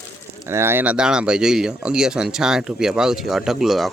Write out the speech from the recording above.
અને આ એના દાણા ભાઈ જોઈ લો, 1166 રૂપિયા ભાવ થયો આ ઢગલો.